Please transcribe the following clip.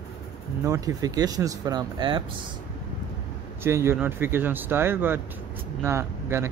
Notifications from apps, change your notification style, but not gonna.